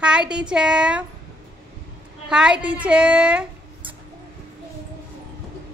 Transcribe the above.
Hi teacher. Hi teacher.